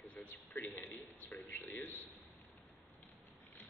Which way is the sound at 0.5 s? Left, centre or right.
Left.